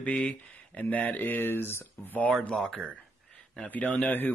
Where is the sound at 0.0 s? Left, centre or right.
Left.